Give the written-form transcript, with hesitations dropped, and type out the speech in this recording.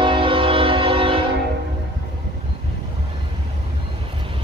(no speech)